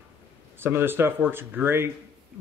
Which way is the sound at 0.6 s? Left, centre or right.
Right.